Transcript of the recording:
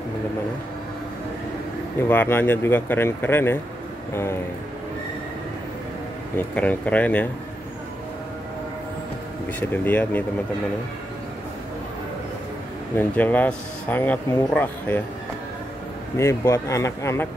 Teman-teman ya. Ini warnanya juga keren-keren ya. Nah, ini keren-keren ya. Bisa dilihat nih teman-teman ya. Yang jelas sangat murah ya. Ini buat anak-anak.